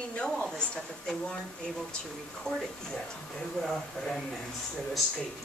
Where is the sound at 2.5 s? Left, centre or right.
Centre.